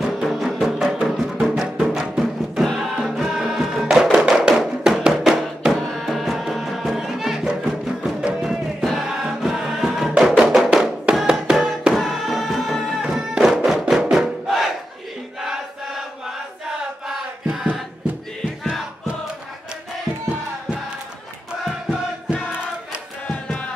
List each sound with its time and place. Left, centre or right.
0.0 s music: centre
5.8 s music: centre
13.0 s music: centre
23.2 s music: left